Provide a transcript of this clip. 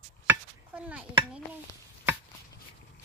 คนหน่อยอีกนิดนึง